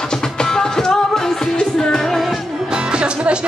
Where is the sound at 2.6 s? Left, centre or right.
Right.